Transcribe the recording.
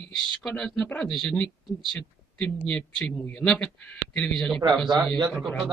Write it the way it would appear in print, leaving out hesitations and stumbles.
Szkoda naprawdę, że nikt się tym nie przejmuje. Nawet telewizja To nie pokazuje prawda, ja tylko programu.